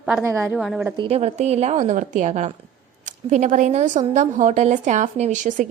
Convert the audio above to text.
പറഞ്ഞ കാര്യമാണ്, ഇവിടെ തീരെ വൃത്തിയില്ല, ഒന്ന് വൃത്തിയാക്കണം. പിന്നെ പറയുന്നത് സ്വന്തം ഹോട്ടലിലെ സ്റ്റാഫിനെ.